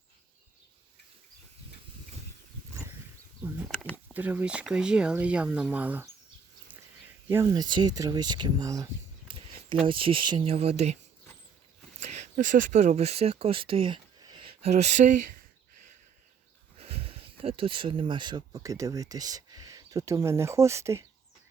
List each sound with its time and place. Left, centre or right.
3.7 s a sound: centre
3.9 s speech: centre
7.3 s speech: centre
11.9 s speech: right
16.8 s speech: right